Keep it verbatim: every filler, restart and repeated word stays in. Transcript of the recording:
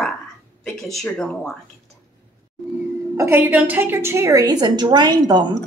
Because you're gonna like it. Okay, you're gonna take your cherries and drain them.